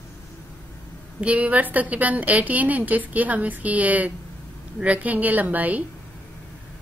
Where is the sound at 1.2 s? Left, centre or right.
Centre.